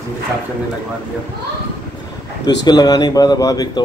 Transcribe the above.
हिसाब से हमने लगवा दिया। तो इसके लगाने के बाद अब आप एक।